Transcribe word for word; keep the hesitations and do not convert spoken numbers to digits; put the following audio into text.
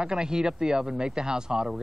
Not gonna heat up the oven, make the house hotter. We're